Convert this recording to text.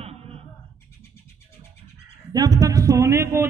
जब तक सोने को